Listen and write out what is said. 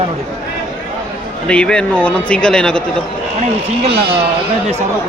ನೋಡಿ. ಅಂದರೆ ಇವೇನು ಒಂದೊಂದು ಸಿಂಗಲ್ ಏನಾಗುತ್ತೆ ಇದು? ಅಣ್ಣ, ಇದು ಸಿಂಗಲ್ 15,000.